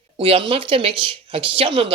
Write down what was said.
Uyanmak demek, hakiki anlamda.